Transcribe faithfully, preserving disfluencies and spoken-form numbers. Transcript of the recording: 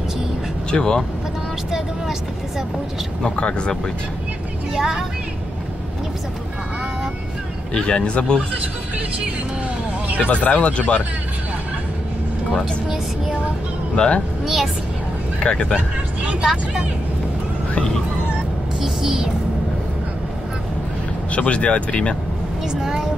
Чего? Потому что я думала, что ты забудешь. Ну как забыть? Я не забывала. И я не забыл. Но... Ты поздравила Джибар? Да. Класс. Не съела. Да? Не съела. Как это? Ну так-то. Хихи. Что будешь делать в Риме? Не знаю.